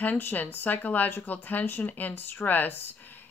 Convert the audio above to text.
Tension, psychological tension and stress.